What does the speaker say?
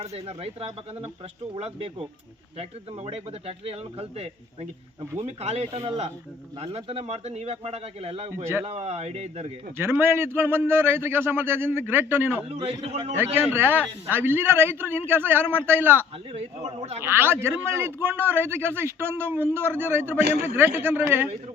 ಮಾಡಿದೆ. ನಾನು ರೈತರಾಗ್ಬೇಕಂದ್ರೆ ನಮ್ಗೆ ಫಸ್ಟ್ ಉಳದ್ ಬೇಕು. ಟ್ರ್ಯಾಕ್ಟರ್ ಹೊಡೆಯಕ್ಕೆ ಬಂದೆ, ಟ್ರ್ಯಾಕ್ಟರ್ ಎಲ್ಲ ಕಲ್ತೆ. ನಂಗೆ ನಮ್ಮ ಭೂಮಿ ಖಾಲಿ ಇಟ್ಟನಲ್ಲ, ನನ್ನಂತಾನೆ ಮಾಡ್ತೇನೆ. ನೀವ್ ಯಾಕೆ ಮಾಡಕ್ಕಾಗಿಲ್ಲ? ಎಲ್ಲ ಎಲ್ಲ ಐಡಿಯಾ ಇದ್ದವ್ರಿಗೆ. ಜರ್ಮನಿಯಲ್ಲಿ ಇದ್ಕೊಂಡು ಬಂದು ರೈತರ ಕೆಲಸ ಮಾಡ್ತಾ ಇದ್ದೀನಿ, ಗ್ರೇಟ್ ನೀನು. ಅಲ್ಲೂ ರೈತರುಗಳು ನೋಡಿ. ಯಾಕೆಂದ್ರೆ ನಾವ್ ಇಲ್ಲಿರೋ ರೈತರು ನಿನ್ ಕೆಲಸ ಯಾರು ಮಾಡ್ತಾ ಇಲ್ಲ. ಅಲ್ಲಿ ರೈತರುಗಳು ನೋಡಿ. ಆ ಜರ್ಮನಿ ಇದ್ಕೊಂಡು ರೈತರ ಕೆಲಸ ಇಷ್ಟೊಂದು ಮುಂದುವರೆದ ರೈತರ ಬಗ್ಗೆ ಅಂದ್ರೆ ಗ್ರೇಟ್ ಕಣ್ರವಿ. ರೈತರು.